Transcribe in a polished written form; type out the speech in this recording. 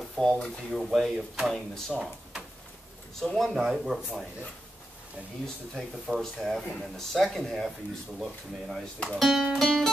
Fall into your way of playing the song. So one night we're playing it, and he used to take the first half, and then the second half he used to look to me, and I used to go.